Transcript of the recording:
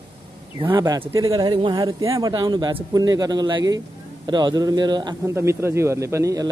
घुवा भएको छ। त्यसले गर्दाखेरि उहाँहरू त्यहाँबाट आउनु भएको छ पुण्य गर्नको लागि। र हजुरहरू मेरो आफन्त मित्रज्यूहरूले पनि यसलाई।